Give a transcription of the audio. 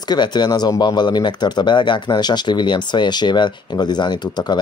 Ezt követően azonban valami megtört a belgáknál, és Ashley Williams fejesével egalizálni tudtak a